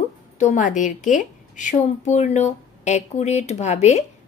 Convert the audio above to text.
তোমাদেরকে সম্পূর্ণ অ্যাকুরেটভাবে।